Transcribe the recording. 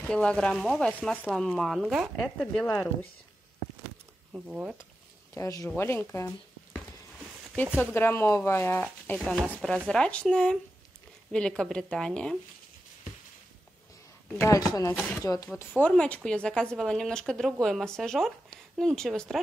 Килограммовая с маслом манго. Это Беларусь. Вот, тяжеленькая. 500-граммовая, это у нас прозрачная, Великобритания. Дальше у нас идет вот формочку. Я заказывала немножко другой массажер. Ну, ничего страшного.